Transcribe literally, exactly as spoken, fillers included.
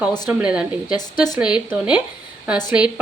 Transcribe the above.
అవసరం లేదండి. Just స్లేట్తోనే slate.